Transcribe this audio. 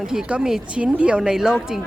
างทีก็มีชิ้นเดียวในโลกจ